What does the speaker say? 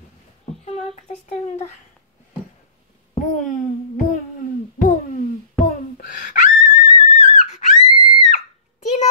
Hem arkadaşlarım da. Bum bum bum bum. Tina.